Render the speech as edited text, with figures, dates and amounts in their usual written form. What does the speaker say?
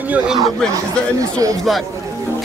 When you're in the ring, is there any sort of like